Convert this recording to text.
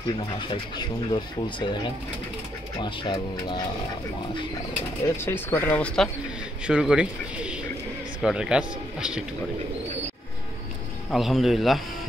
মহাশয় কি সুন্দর ফুলছে দেখেন, মাশাআল্লাহ মাশাআল্লাহ। এই হচ্ছে স্কোয়াটের অবস্থা। শুরু করি স্কোয়াটের কাজ, আসছি একটু পরে। আলহামদুলিল্লাহ।